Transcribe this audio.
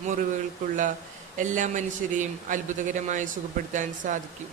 മുറിവുകൾക്കുള്ള എല്ലാ മനുഷ്യരെയും അത്ഭുതകരമായി സുഖപ്പെടുത്താൻ സാധിക്കും.